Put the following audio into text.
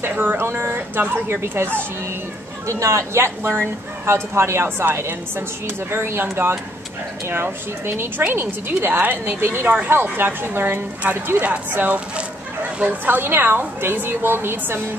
That her owner dumped her here because she did not yet learn how to potty outside, and since she's a very young dog, you know, they need training to do that, and they need our help to actually learn how to do that. So we'll tell you now, Dayzee will need some